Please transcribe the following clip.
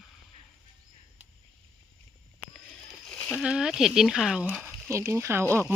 ป๊าด เห็ดดินขาว เห็ดดินขาวออก